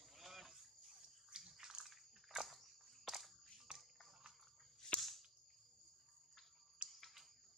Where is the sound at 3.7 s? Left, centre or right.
Right.